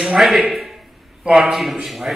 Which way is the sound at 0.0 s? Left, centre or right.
Centre.